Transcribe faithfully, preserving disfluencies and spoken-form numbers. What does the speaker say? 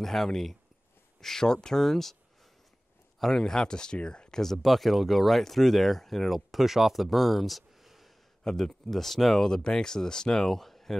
Have any sharp turns, I don't even have to steer because the bucket will go right through there and it'll push off the berms of the, the snow, the banks of the snow, and